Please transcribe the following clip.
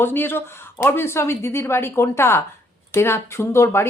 খোঁজ নিয়ে এসো অরবিন্দ স্বামীর দিদির বাড়ি কোনটা, তেনার সুন্দর বাড়ি।